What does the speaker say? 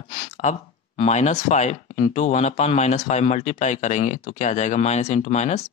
अब -5 into 1 upon -5 multiply करेंगे तो क्या आ जाएगा, minus into minus.